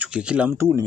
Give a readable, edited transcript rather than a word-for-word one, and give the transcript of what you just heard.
Chukia kila mtu.